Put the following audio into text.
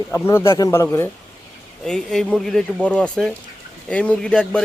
আপনারা দেখেন ভালো করে। এই মুরগিটা একটু বড় আছে। এই মুরগিটা একবার।